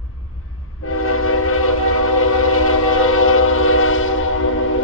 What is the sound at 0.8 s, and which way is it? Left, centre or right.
Train, left.